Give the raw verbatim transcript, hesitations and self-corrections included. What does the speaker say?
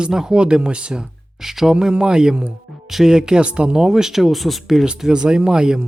Знаходимося, що ми маємо, чи яке становище у суспільстві займаємо.